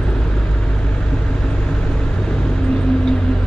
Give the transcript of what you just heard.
(no speech)